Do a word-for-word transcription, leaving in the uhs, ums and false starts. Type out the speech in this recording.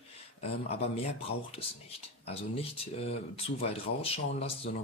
Ähm, aber mehr braucht es nicht. Also nicht äh, zu weit rausschauen lassen, sondern